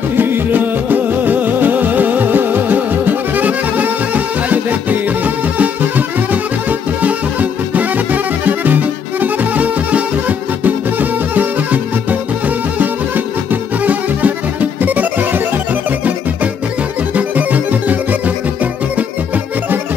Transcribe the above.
Ajde, deki.